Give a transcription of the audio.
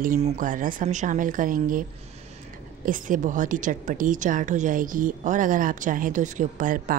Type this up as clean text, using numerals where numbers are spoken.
लीमू का रस हम शामिल करेंगे। इससे बहुत ही चटपटी चाट हो जाएगी। और अगर आप चाहें तो इसके ऊपर।